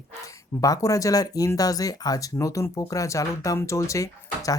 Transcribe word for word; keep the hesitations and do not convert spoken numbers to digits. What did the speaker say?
বাঁকুড়া জেলার ইন্দাসে আজ নতুন পোখরাজ আলুর দাম চলছে।